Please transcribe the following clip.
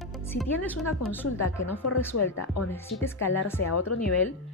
Si tienes una consulta que no fue resuelta o necesita escalarse a otro nivel,